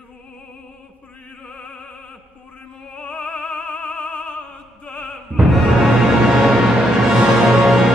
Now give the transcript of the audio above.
Vous prierez pour moi demain.